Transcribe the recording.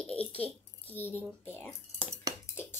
एक एक की रिंग पे है।